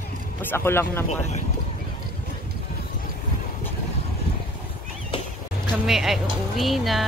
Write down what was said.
Tapos ako lang naman. Kami ay uuwi na.